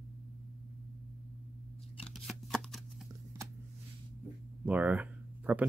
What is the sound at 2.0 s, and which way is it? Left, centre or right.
Shuffling cards, centre.